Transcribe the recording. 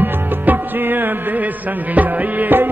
اچیاں دے سنگ لائیے۔